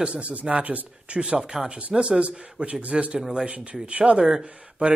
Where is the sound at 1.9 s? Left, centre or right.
Right.